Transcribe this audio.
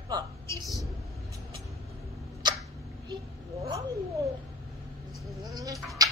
Wat is?